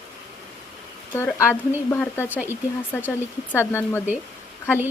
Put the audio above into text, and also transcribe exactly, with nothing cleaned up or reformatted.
तर आधुनिक भारताच्या इतिहासाच्या लिखित साधनांमध्ये खालील.